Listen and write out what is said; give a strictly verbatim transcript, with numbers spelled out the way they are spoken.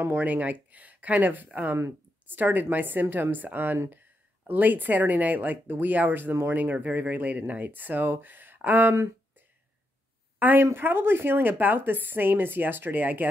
Morning. I kind of um, started my symptoms on late Saturday night, like the wee hours of the morning or very, very late at night. So um, I am probably feeling about the same as yesterday, I guess.